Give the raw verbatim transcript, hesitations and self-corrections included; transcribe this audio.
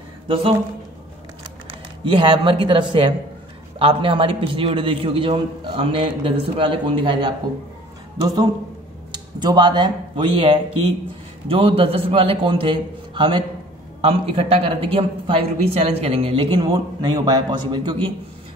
दोस्तों ये हैवमर की तरफ से है। आपने हमारी पिछली वीडियो देखी होगी जब हम हमने दस दस रुपये वाले कोन दिखाए थे आपको। दोस्तों जो बात है वो ये है कि जो दस दस रुपये वाले कोन थे, हमें हम इकट्ठा कर रहे थे कि हम five rupees challenge करेंगे, लेकिन वो नहीं हो पाया पॉसिबल, क्योंकि।